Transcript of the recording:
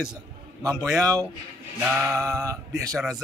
Mambo yao na biashara.